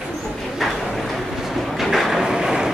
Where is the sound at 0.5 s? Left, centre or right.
Centre.